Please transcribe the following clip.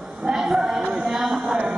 Left side down.